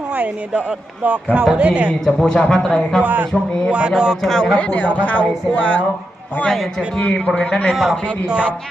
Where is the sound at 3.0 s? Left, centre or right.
Right.